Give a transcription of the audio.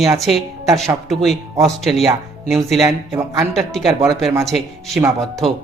আছে তার সবটুকুই Australia, New Zealand এবং আন্টার্কটিকার বরফের মাঝে সীমাবদ্ধ।